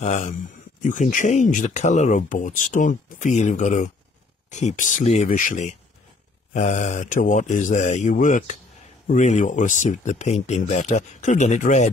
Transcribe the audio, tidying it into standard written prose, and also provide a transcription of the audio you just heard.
You can change the colour of boats. Don't feel you've got to keep slavishly to what is there. You work really what will suit the painting better. Could have done it red.